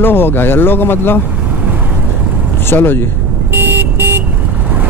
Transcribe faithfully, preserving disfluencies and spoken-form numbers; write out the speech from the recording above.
हो गया, येलो का मतलब चलो जी।